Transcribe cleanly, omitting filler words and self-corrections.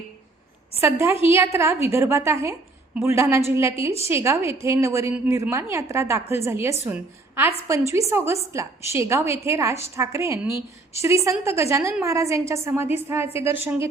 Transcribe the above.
सध्या ही यात्रा विदर्भात आहे. बुलढाणा जिल्ह्यातील शेगाव येथे नवनिर्माण यात्रा दाखल झाली असून आज 25 ऑगस्टला शेगाव येथे राज ठाकरे यांनी श्री संत गजानन महाराज यांच्या समाधीस्थळाचे दर्शन घेतले.